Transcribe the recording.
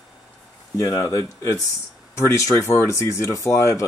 You know, it's pretty straightforward. It's easy to fly, but